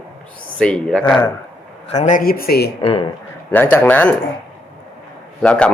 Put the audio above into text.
4แล้วกัน ครั้งแรก24 หลังจากนั้น เรากลับ